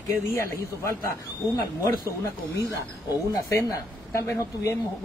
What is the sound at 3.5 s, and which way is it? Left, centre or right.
Speech, left.